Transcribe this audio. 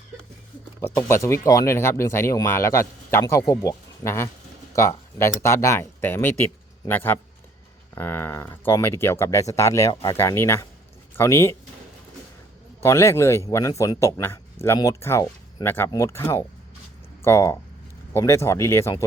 ต้องเปิดสวิตช์ on ด้วยนะครับ ดึงสายนี้ออกมาแล้วก็จ้ำเข้าขั้วบวกนะฮะก็ไดสตาร์ทได้แต่ไม่ติดนะครับ ก็ไม่ได้เกี่ยวกับไดสตาร์ทแล้วอาการนี้นะ คราวนี้ ก่อนแรกเลยวันนั้นฝนตกนะแล้วมดเข้านะครับมดเข้า ก็ ผมได้ถอดรีเลย์2ตัว